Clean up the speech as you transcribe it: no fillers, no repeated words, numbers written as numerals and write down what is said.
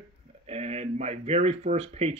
And my very first paycheck.